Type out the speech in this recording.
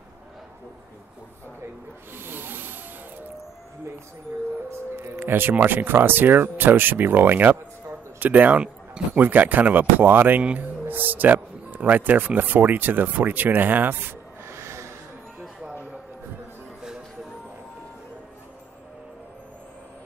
As you're marching across here, toes should be rolling up to down. We've got kind of a plodding step right there from the 40 to the 42 and a half.